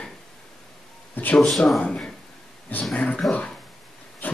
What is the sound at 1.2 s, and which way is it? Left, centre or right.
Speech, left.